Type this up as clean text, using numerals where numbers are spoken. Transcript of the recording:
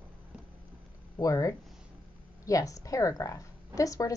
Word? Yes, paragraph. This word is